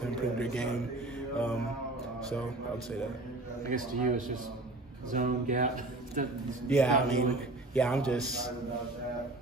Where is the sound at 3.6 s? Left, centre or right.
Right.